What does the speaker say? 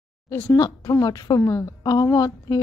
It's not too much for me. I want the